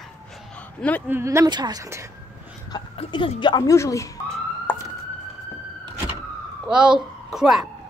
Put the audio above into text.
Let me try something. Because I'm usually... Well, crap.